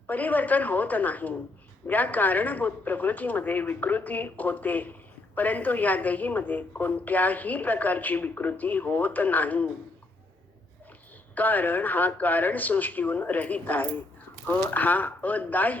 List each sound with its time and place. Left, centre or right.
0.1 s speech: left
11.3 s speech: left